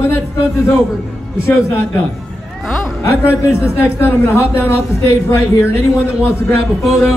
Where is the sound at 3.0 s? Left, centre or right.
Left.